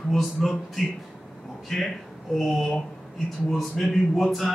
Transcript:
Was not thick, okay? Or it was maybe water.